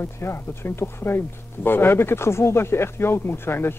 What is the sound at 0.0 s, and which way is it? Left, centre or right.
Speech, left.